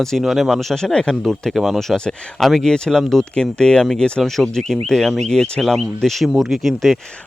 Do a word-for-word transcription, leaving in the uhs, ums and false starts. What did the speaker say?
ইউনিয়নে মানুষ আসে না, এখানে দূর থেকে মানুষ আসে। আমি গিয়েছিলাম দুধ কিনতে, আমি গিয়েছিলাম সবজি কিনতে, আমি গিয়েছিলাম দেশি মুরগি কিনতে।